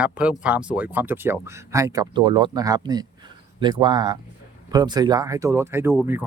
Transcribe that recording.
ครับเพิ่มความสวยความโฉบเฉี่ยวให้กับตัวรถนะครับนี่ เรียกว่าเพิ่มสรีระให้ตัวรถให้ดูมี